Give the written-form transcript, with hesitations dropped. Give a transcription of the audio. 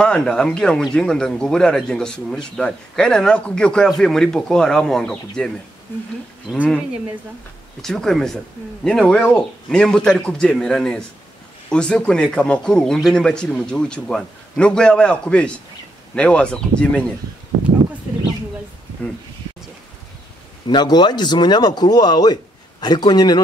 Muhanda ambwira ngo ngingo ngo buriya aragenga asubira muri Sudani, kandi narakubwiye ko yavuye muri Boko Haram, wanga kubyemera. Ikibinyemeza? Ikibikwemeza nyine, weho nimba utari kubyemera neza, uze kuneka amakuru wumve nimba akiri mu gihugu cy'u Rwanda. Nubwo yaba yakubeshye, nawe waza kubyimenyera. Ariko se reka nkubaze. Ntago wangize umunyamakuru wawe, ariko nyine.